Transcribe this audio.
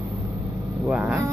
Wow.